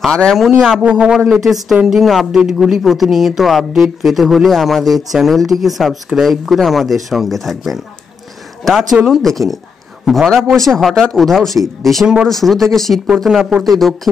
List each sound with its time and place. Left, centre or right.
0.0 s speech: centre
0.8 s speech: centre
1.3 s speech: centre